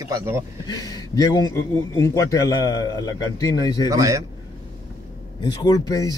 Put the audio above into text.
¿Qué pasó? Llega un cuate a la cantina y dice: Estaba, ¿eh? Disculpe, dice.